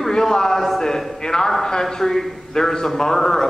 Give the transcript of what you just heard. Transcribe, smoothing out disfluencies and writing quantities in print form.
Realize that in our country there is a murder of